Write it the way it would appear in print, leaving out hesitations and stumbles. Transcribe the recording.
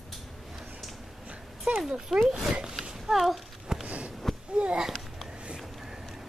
Is that the freak? Oh. Yeah.